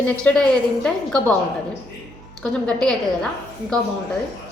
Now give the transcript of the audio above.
Next day తింటే ఇంకా బాగుంటుంది, కొంచెం గట్టిగా అవుతుంది కదా, ఇంకా బాగుంటుంది.